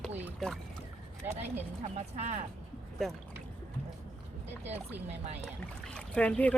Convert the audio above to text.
คุย จ้ะ แล้วได้เห็นธรรมชาติ จ้ะ ได้เจอสิ่งใหม่ๆอ่ะ แฟนพี่ก็